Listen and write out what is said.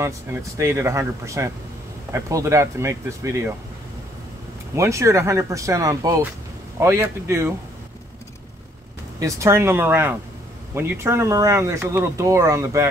And it stayed at 100%. I pulled it out to make this video. Once you're at 100% on both, all you have to do is turn them around. When you turn them around, there's a little door on the back.